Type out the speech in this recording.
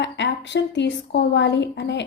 Action తీసుకోవాలి అనే.